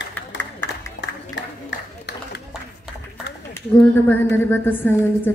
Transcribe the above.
Gol tambahan dari Batosai yang dicetak.